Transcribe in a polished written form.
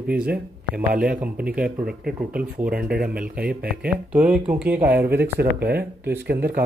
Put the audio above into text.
Rupees है। Himalaya company का ये प्रोडक्ट है। टोटल 400 ml का ये पैक है। तो ये क्योंकि एक आयुर्वेदिक सिरप है तो इसके अंदर।